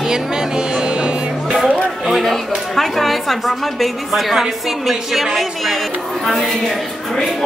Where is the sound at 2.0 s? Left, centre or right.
Centre.